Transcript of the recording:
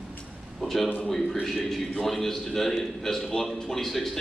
Well, gentlemen, we appreciate you joining us today, and best of luck in 2016.